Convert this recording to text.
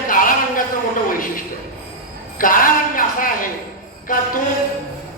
काळा रंगाचं मोठं वैशिष्ट्य आहे. काळा रंग असा आहे का तो.